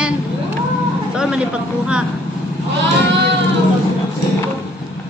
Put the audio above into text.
Saan man pagkuha?